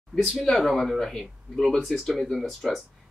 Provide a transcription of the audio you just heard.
Bismillahirrahmanirrahim. Global system is under stress.